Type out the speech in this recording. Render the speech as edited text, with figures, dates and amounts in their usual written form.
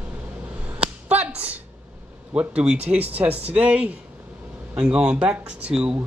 But what do we taste test today? I'm going back to